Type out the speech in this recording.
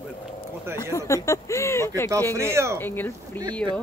¿Cómo está de hielo aquí? Porque está frío. En el frío.